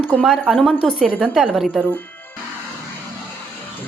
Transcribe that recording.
ಕುಮಾರ್, ಹನುಮಂತು ಸೇರಿದಂತೆ ಹಲವರಿದ್ದರು.